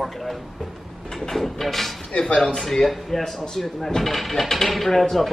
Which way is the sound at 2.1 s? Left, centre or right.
Left.